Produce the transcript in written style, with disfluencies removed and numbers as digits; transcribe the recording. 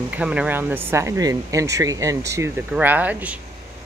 Coming around the side and entry into the garage.